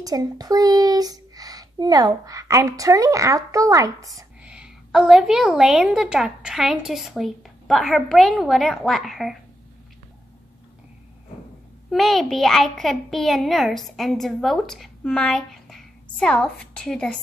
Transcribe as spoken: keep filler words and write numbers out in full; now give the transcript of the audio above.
Please. No, I'm turning out the lights. Olivia lay in the dark trying to sleep, but her brain wouldn't let her. Maybe I could be a nurse and devote myself to the